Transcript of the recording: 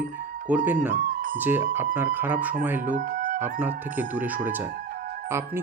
করবেন না যে আপনার খারাপ সময়ে লোক আপনার থেকে দূরে সরে যায়। আপনি।